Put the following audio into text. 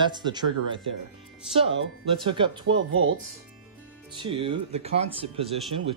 That's the trigger right there. So let's hook up 12 volts to the constant position, which